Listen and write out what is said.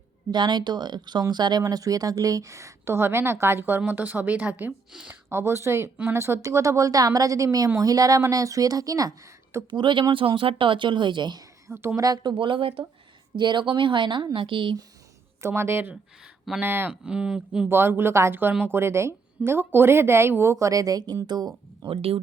জানোই তো সংসারে মানে শুয়ে থাকলেই তো হবে না, কাজকর্ম তো সবই থাকে। অবশ্যই মানে সত্যি কথা বলতে আমরা যদি মেয়ে মহিলারা মানে শুয়ে থাকি না, তো পুরো যেমন সংসারটা অচল হয়ে যায়। তোমরা একটু বলবে তো যে এরকমই হয় না, নাকি তোমাদের মানে বরগুলো কাজকর্ম করে দেয়? দেখো করে দেয়, ও করে দেয়, কিন্তু ও ডিউটি।